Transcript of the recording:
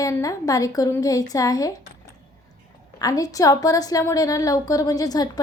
यांना बारीक करून घ्यायचं आहे. आणि चॉपर असल्यामुळे ना लवकर म्हणजे झटपट.